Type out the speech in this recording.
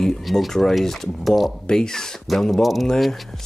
Motorized bot base down the bottom there.